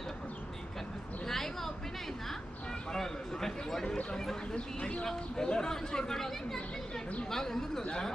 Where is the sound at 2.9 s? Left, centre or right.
Centre.